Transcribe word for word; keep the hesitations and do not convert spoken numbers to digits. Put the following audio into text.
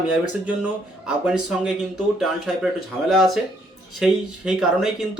মিয়া জন্য আফগানির সঙ্গে কিন্তু টান সাহেবের একটু ঝামেলা আছে, সেই সেই কারণেই কিন্তু।